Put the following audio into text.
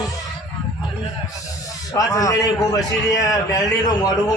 વાત સંદેડી ખૂબ હસી રહી મેલડીનું મોઢું.